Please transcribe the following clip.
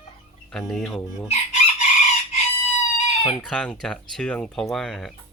อันนี้โห ค่อนข้างจะเชื่องเพราะว่า